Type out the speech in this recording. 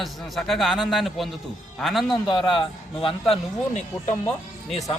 చక్కగా ఆనందాన్ని పొందుతూ ఆనందం ద్వారా నువ్వంతా, నువ్వు, నీ కుటుంబం, నీ.